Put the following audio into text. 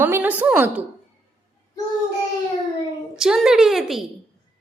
મમ્મીનું શું હતું? ચુંદડી હતી.